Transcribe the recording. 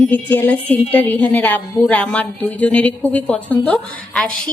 বিচিওয়ালা সিমটা রিহানের আব্বুর আমার দুইজনেরই খুবই পছন্দ। আর।